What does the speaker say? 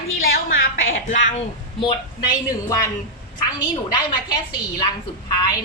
ที่แล้วมา8ลังหมดใน1วัน ครั้งนี้หนูได้มาแค่4ลังสุดท้าย